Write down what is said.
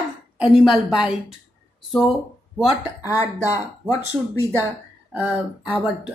Animal bite. So what should be the our